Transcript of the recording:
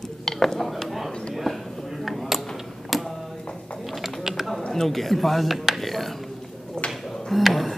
No gap. Deposit. Yeah.